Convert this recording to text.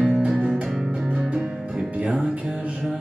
Et bien que je